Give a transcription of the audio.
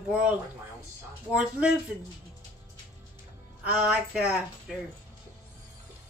World My own son. Worth living. I like the actor.